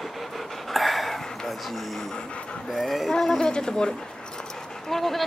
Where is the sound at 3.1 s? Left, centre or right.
Centre.